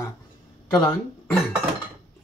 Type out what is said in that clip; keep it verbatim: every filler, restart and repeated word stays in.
Kalan.